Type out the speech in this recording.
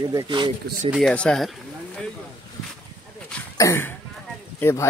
ये देखिए एक सीढ़ी ऐसा है। ये भाई।